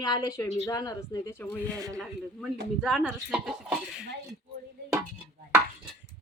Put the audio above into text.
आल्याशिवाय मी जाणारच नाही, त्याच्यामुळे यायला लागलं. म्हणली मी जाणारच नाही तशी तिकडे. बाई, पोळी लई.